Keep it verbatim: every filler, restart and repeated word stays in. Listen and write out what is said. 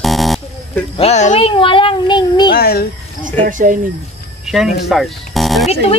Bituing walang ningning. Well, Star shining. Shining stars. Bituin.